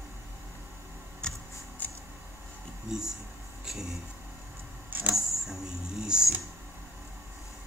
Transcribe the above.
20โอเค รัศมี20